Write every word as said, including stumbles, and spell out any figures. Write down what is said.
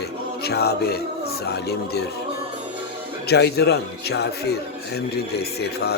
Kabe zalimdir. Caydıran kafir ömründe sefa.